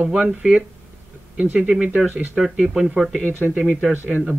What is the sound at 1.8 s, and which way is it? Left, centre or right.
Speech, right.